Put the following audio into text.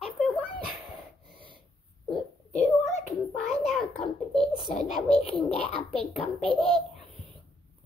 Everyone, do you want to combine our companies so that we can get a big company?